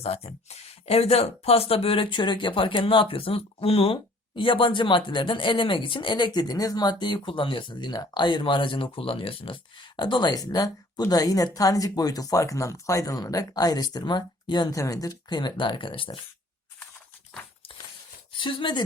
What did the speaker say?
Zaten. Evde pasta, börek, çörek yaparken ne yapıyorsunuz? Unu yabancı maddelerden elemek için elek dediğiniz maddeyi kullanıyorsunuz. Yine ayırma aracını kullanıyorsunuz. Dolayısıyla bu da yine tanecik boyutu farkından faydalanarak ayrıştırma yöntemidir kıymetli arkadaşlar. Süzme.